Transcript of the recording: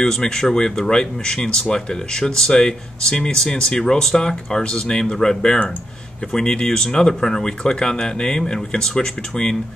Do is make sure we have the right machine selected. It should say SeeMeCNC Rostock. Ours is named the Red Baron. If we need to use another printer, we click on that name and we can switch between